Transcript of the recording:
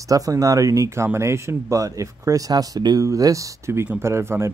It's definitely not a unique combination, but if Chris has to do this to be competitive on